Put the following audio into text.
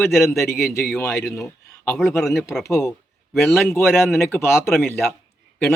ജീവജലം തരികയും ചെയ്യുമായിരുന്നു. അവൾ പറഞ്ഞു, പ്രഭോ, വെള്ളം കോരാൻ നിനക്ക് പാത്രമില്ല.